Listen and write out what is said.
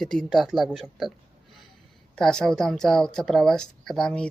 ते 3 तास लागू शकतात. तर असा होता आमचा आजचा प्रवास. आता आम्ही.